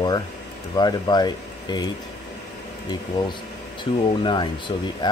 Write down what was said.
Divided by 8 equals 209. So the